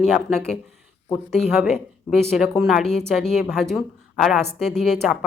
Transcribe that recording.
আপনাকে করতেই হবে। বেশ এরকম নাড়িয়ে চাড়িয়ে ভাজুন আর আস্তে ধীরে চাপা।